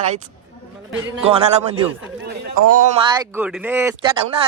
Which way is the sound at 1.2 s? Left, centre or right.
Centre.